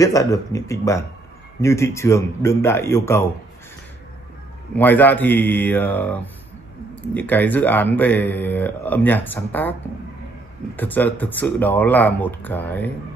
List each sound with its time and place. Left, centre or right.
0.0 s speech: centre
4.7 s speech: centre
7.2 s speech: centre
10.8 s speech: centre